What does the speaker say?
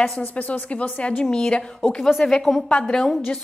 Nas pessoas que você admira ou que você vê como padrão de